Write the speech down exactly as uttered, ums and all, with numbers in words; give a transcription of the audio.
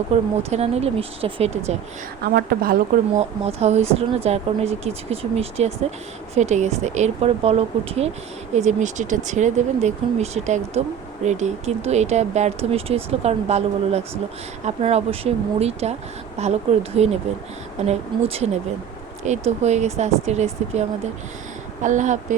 করে মথে না নিলে মিষ্টিটা ফেটে যায়। আমারটা ভালো করে মথা হয়েছিল না, যার কারণে যে কিছু কিছু মিষ্টি আছে ফেটে গেছে। এরপরে বলক উঠিয়ে এই যে মিষ্টিটা ছেড়ে দেবেন, দেখুন মিষ্টিটা একদম রেডি। কিন্তু এটা ব্যর্থ মিষ্টি হয়েছিল, কারণ বালু বালু লাগছিলো। আপনারা অবশ্যই মুড়িটা ভালো করে ধুয়ে নেবেন, মানে মুছে নেবেন। এই তো হয়ে গেছে আজকের রেসিপি আমাদের। আল্লাহ হাফেজ।